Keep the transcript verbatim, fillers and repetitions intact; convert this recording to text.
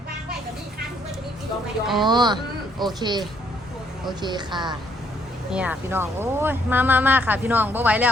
อ๋อ โอเค โอเคค่ะ เนี่ยพี่น้อง โอ้ย มามามาค่ะ พี่น้องบ่ไหวแล้ว